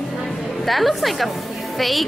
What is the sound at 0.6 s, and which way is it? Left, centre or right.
Speech, centre.